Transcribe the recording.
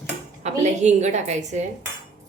आपल्याला हिंग टाकायचं आहे.